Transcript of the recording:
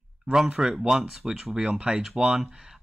Run through it once, which will be on page 1.